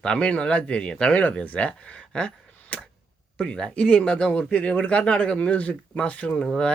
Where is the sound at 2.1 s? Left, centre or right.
Left.